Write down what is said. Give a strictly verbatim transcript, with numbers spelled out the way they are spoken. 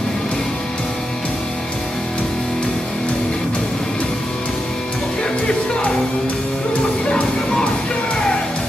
Ok, putain, le concert de.